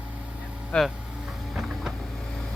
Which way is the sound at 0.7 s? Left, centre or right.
Centre.